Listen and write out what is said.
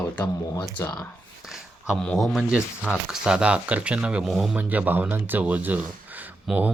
होता मोहाचा. हा मोह म्हणजे साधा आकर्षण नव्हे, मोह म्हणजे भावनांचं ओझं. मोह.